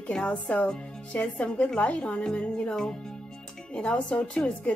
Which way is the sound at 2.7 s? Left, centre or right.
Centre.